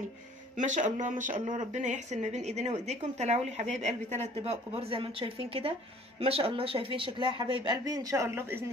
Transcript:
ما شاء الله ما شاء الله، ربنا يحسن ما بين ايدينا وايديكم. طلعوا لي حبايب قلبي 3 اطباق كبار زي ما أنتم شايفين كده، ما شاء الله. شايفين شكلها حبايب قلبي. ان شاء الله بإذن.